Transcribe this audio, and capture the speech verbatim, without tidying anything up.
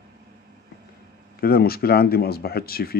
كده المشكلة عندي ما أصبحتش في.